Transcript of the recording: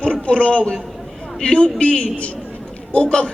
Пурпурових. Любіть, у.